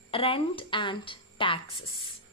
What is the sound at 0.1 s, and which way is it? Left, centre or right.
A woman's voice, centre.